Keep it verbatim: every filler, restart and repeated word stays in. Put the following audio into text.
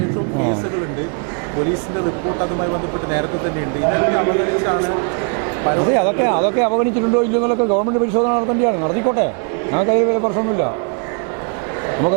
കേസുകളുണ്ട്. പോലീസിന്റെ റിപ്പോർട്ട് അതുമായി ബന്ധപ്പെട്ട് നേരത്തെ തന്നെയുണ്ട്. ഇതൊക്കെ അവഗണിച്ചാണ്. അതെ, അതൊക്കെ അതൊക്കെ അവഗണിച്ചിട്ടുണ്ടോ ഇല്ലയോ എന്നുള്ളതൊക്കെ ഗവൺമെൻറ് പരിശോധന നടത്തേണ്ടിയാണ്. നടത്തിക്കോട്ടെ, ഞങ്ങൾക്കതിൽ വലിയ പ്രശ്നമൊന്നുമില്ല. നമുക്ക്.